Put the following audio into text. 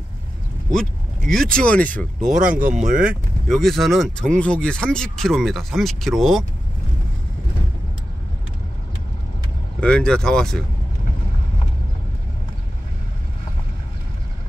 유치원이시요. 노란 건물. 여기서는 정속이 30km입니다. 30km. 이제 다 왔어요.